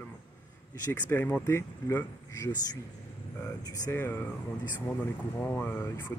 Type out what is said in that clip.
Et j'ai expérimenté le je suis. Tu sais, on dit souvent dans les courants, il faut